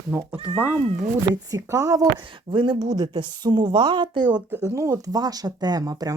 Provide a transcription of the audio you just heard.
От вам буде цікаво, ви не будете сумувати. От, ну, от ваша тема прям.